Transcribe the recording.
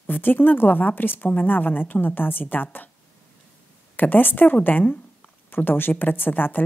Вдигна глава при споменаването на тази дата. Къде сте роден? Продължи председателят.